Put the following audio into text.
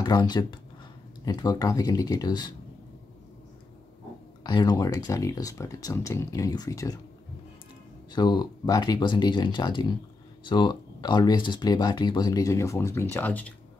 Groundchip, network traffic indicators. I don't know what exactly it is, but it's something new feature. So battery percentage when charging. So always display battery percentage when your phone is being charged.